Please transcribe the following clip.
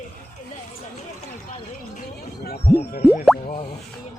Será para la cerveza o algo.